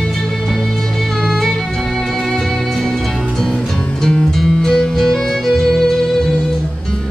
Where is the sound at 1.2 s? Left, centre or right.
Centre.